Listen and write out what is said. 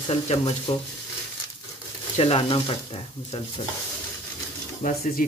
चम्मच को चलाना पड़ता है मुसलसल। बस इसी।